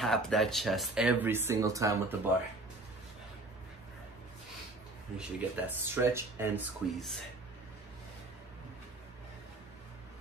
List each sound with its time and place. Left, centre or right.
0.0 s speech: centre
5.1 s speech: centre